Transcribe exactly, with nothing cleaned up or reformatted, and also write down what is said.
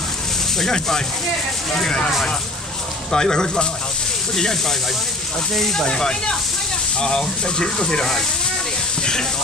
来一百，一百，百一百块一百，我给一百来，啊这一百，百，好好，再切，多切两。